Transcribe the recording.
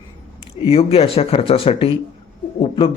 योग्य अशा खर्चासाठी उपलब्ध.